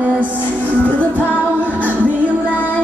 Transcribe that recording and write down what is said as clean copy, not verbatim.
Feel the power, realize.